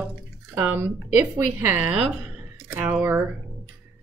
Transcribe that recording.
If we have our